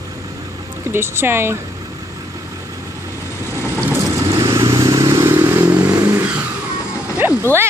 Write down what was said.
Look at this chain. That black.